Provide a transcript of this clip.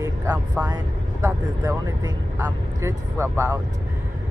I'm fine. That is the only thing I'm grateful about.